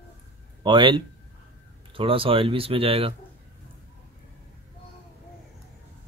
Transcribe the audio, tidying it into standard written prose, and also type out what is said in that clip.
Oil, थोड़ा सा oil भी इसमें जाएगा।